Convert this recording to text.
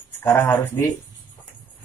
Sekarang harus di.